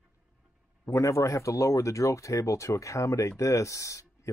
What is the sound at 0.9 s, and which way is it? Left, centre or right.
Speech, left.